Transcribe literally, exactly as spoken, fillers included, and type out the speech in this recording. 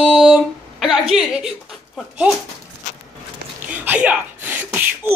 I gotta get it. Oh. Hiya.